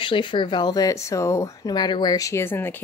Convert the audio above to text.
Especially for Velvet, so no matter where she is in the